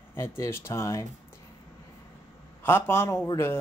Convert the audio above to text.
at this time. Hop on over to